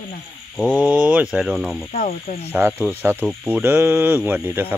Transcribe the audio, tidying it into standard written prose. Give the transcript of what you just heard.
โอ้ย ใส่โดนนม เก้าตัวนั้น สาธุ สาธุปู่เด้อ งวดนี้เด้อครับ